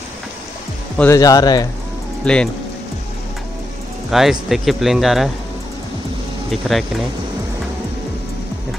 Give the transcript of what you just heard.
उधर जा रहा है प्लेन। गाइस देखिए प्लेन जा रहा है, दिख रहा है कि नहीं।